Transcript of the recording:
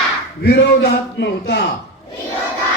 विरोधात नव्हता.